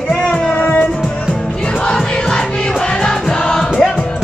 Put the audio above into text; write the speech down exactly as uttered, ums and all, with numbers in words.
Again. You only like me when I'm numb. Yep.